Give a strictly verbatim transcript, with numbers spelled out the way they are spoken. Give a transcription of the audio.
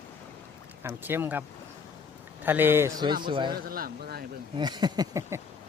น้ำเค็มครับ ทะเลสวย สลามบ่ทายเบิ่ง ๆ